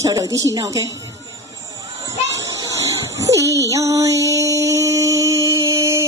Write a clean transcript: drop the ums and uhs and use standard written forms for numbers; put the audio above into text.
Sawv daws tib si no, ok.